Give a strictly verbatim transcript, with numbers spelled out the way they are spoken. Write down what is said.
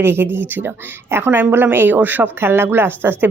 রেখে দিয়েছিল। এখন আমি বললাম, এই ওর সব খেলনাগুলো আস্তে আস্তে।